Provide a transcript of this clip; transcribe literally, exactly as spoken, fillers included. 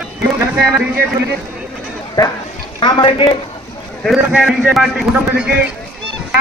జనసేన బీజేపీకి, Telugu Desam BJP party కుటుంబానికి.